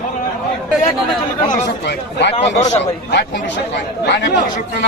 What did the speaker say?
1500 কয় ভাই, 1500 ভাই, 1500 কয় ভাই, না 1500।